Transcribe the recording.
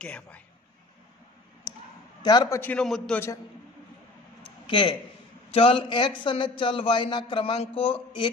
કહેવાય. ત્યાર પછીનો મુદ્દો છે કે ચલ એક્સ અને ચલ વાયના ક્રમાંકો એક.